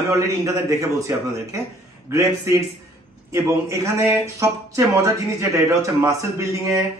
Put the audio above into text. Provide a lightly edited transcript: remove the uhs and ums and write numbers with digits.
আমি already internet দেখে বলছি আপনাদেরকে, গ্রেপ সিডস। এবং এখানে সবচেয়ে মজার জিনিস যেটা, এটা হচ্ছে মাসেল বিল্ডিং এ।